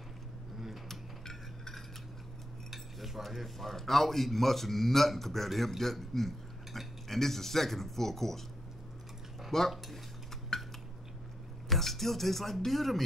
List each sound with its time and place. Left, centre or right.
0.8 s cutlery: centre
2.7 s a man's voice: centre
9.5 s a man's voice: centre
10.5 s dishes: centre
11.7 s speech: centre